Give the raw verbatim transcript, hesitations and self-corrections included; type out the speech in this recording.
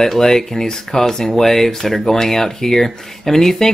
Lake, and he's causing waves that are going out here. And when you think